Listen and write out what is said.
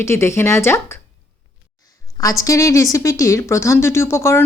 দেখে নেওয়া যাক। আজকের এই রেসিপিটির প্রধান দুটি উপকরণ।